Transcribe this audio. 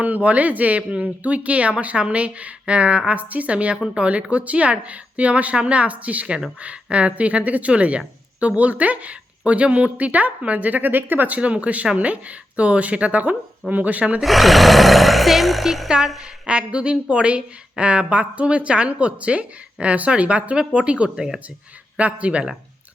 বলে যে তুই কে আমার সামনে আসছিস, আমি এখন টয়লেট করছি, আর তুই আমার সামনে আসছিস কেন, তুই এখান থেকে চলে যা। তো বলতে ওই যে মূর্তিটা, মানে যেটাকে দেখতে পাচ্ছিল মুখের সামনে, তো সেটা তখন মুখের সামনে থেকে চলে যায়। সেম ঠিক তার এক দুদিন পরে বাথরুমে চান করছে, সরি বাথরুমে পটি করতে গেছে রাত্রিবেলা।